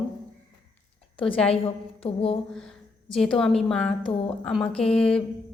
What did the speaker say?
তো যাই হোক, তবুও যেহেতু আমি মা, তো আমাকে।